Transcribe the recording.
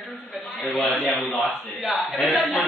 It was, yeah, we lost it. Yeah. And it's funny.